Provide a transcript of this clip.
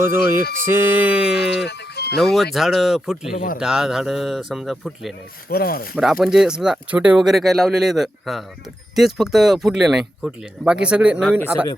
जवळजवळ 190 झाडं फुटलेली, 10 झाडं समजा फुटले नाही. बरं, आपण जे समजा छोटे वगैरे काही लावलेले आहेत तेच फक्त फुटले नाही? फुटले नाही. बाकी सगळे नवीन आता. बाकी सगळे.